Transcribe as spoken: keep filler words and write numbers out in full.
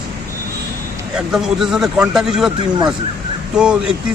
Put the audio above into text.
একদম ওদের সাথে কন্ট্যাক্টই ছিল তিন মাসে। তো একত্রিশ।